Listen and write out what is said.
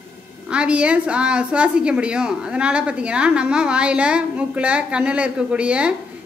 ஆவியை சுவாசிக்க முடியும். அதனால் பார்த்திங்கன்னா நம்ம வாயில், மூக்கில், கண்ணில் இருக்கக்கூடிய